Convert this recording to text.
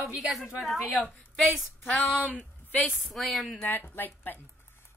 Hope you guys enjoyed the video. Face palm, face slam that like button.